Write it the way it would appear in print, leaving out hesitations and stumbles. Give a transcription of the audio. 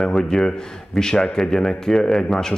Hogy viselkedjenek egymáshoz.